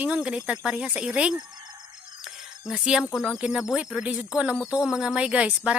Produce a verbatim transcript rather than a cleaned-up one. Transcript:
Ingon ganitag pareha sa iring. Nga siyam kuno ang kinabuhi, pero di jud ko na mutuo, mga may guys. Para.